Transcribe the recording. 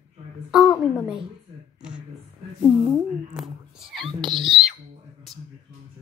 Aren't we, Mummy? Ooh, so cute.